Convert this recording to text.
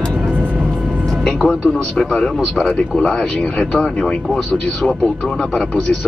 Enquanto nos preparamos para a decolagem, retorne ao encosto de sua poltrona para a posição.